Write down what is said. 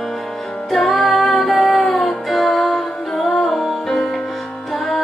誰かの。